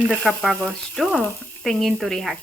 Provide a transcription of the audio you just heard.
1 cup ಆಗೋಷ್ಟು ತೆಂಗಿನ ತುರಿ ಹಾಕಿ.